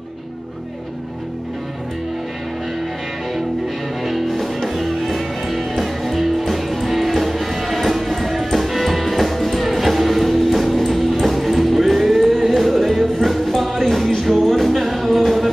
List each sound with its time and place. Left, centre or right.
4.0 s music: centre